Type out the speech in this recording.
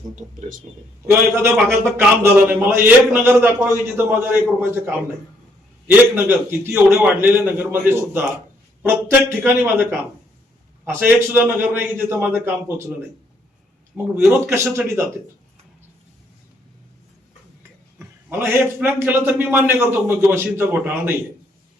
प्रेसमध्ये. किंवा एखाद्या भागातलं काम झालं नाही. मला एक नगर दाखवा की जिथं माझं एक रुपयाचं काम नाही. एक नगर, किती एवढे वाढलेले नगरमध्ये सुद्धा प्रत्येक ठिकाणी माझं काम आहे. असं एक सुद्धा नगर नाही की जिथं माझं काम पोचलं नाही. मग विरोध कशासाठी जाते? मला हे एक्सप्लेन केलं तर मी मान्य करतो, मग मशीनचा घोटाळा नाहीये.